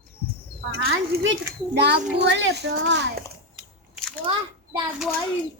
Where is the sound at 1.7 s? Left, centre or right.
Right.